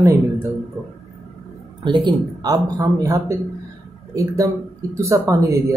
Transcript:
नहीं मिलता उनको। लेकिन अब हम यहाँ पे एकदम इतना सा पानी दे दिया।